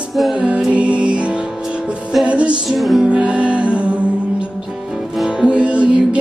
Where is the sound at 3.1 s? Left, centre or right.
Right.